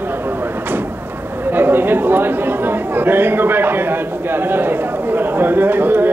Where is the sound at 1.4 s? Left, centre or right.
Right.